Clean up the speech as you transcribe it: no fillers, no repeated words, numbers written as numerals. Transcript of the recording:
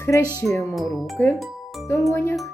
Схрещуємо руки в долонях.